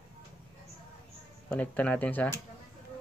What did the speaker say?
Konekta natin sa